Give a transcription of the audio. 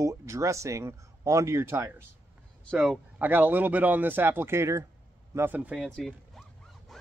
Dressing onto your tires. So I got a little bit on this applicator, nothing fancy.